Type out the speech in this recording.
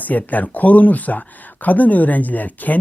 Hassasiyetler korunursa kadın öğrenciler kendi